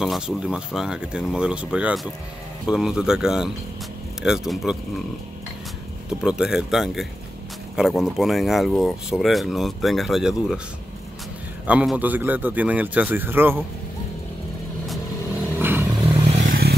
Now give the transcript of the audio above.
Son las últimas franjas que tiene el modelo Supergato. Podemos destacar esto, protege el tanque para cuando ponen algo sobre él no tenga rayaduras. Ambas motocicletas tienen el chasis rojo.